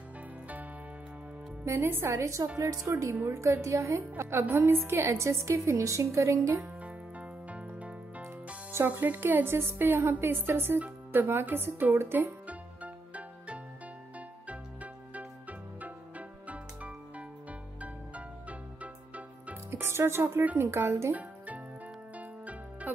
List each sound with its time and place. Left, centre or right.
1.6 s a woman's voice: right
2.0 s a woman's voice: right
3.3 s a woman's voice: right
4.2 s a woman's voice: right
5.0 s a woman's voice: right
6.3 s speech: right
6.8 s music: right
9.2 s speech: right
12.4 s music: right
19.7 s speech: right
21.1 s music: right